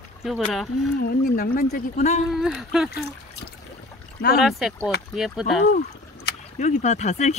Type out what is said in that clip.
이거 봐라. 언니 낭만적이구나. 보라색 꽃 예쁘다. 어우, 여기 봐, 다슬기.